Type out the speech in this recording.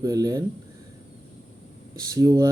পেলেন।